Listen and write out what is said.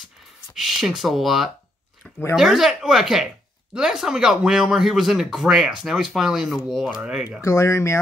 Shinx a lot. Wailmer. There's that. Okay. The last time we got Wailmer, he was in the grass. Now he's finally in the water. There you go. Galarian.